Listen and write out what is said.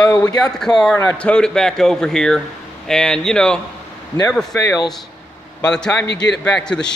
So we got the car and I towed it back over here, and you know, never fails. By the time you get it back to the